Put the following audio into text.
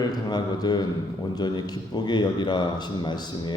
당하거든 온전히 기쁘게 여기라 하신 말씀에.